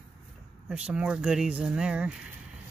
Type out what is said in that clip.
There's some more goodies in there.